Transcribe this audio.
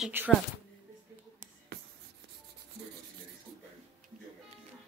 Tushiradi.